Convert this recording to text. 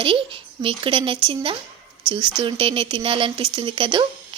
మరి మీకు కూడా నచ్చిందా? చూస్తూ ఉంటేనే తినాలనిపిస్తుంది కదూ.